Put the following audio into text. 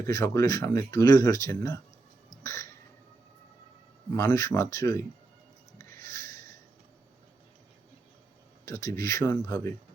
সকলের সামনে তুলে ধরছেন না, মানুষ মাত্রই তাতে ভীষণভাবে।